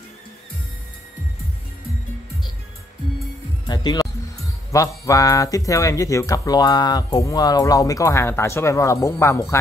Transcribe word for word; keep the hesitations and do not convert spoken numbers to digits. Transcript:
Này, tiếng loa. Vâng, và tiếp theo em giới thiệu cặp loa cũng lâu lâu mới có hàng tại shop em, đó là bốn ba một hai.